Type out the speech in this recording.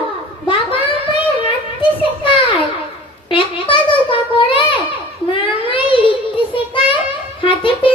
বাবা আমায় হাঁটতে শেখায় এক পা দুপা করে, মা আমায় লিখতে শেখায় হাতে।